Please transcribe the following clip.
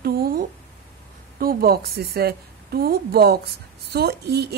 Two boxes है, two box. So EA।